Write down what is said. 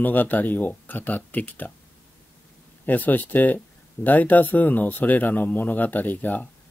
語を語ってきた。そして、大多数のそれらの物語が